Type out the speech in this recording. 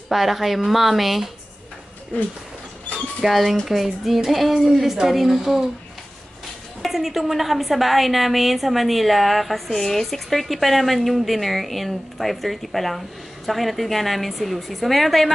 Para kay Mami. Galing kay Dean. Ay, ayan yung Listerine ko. Nandito muna kami sa bahay namin sa Manila kasi 6:30 pa naman yung dinner and 5:30 pa lang. Tsaka hinatid nga namin si Lucy. So, meron tayong